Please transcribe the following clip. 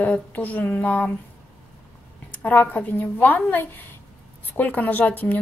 Тоже на раковине в ванной. Сколько нажатий мне